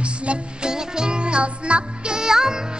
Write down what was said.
Slett ingenting å snakke om.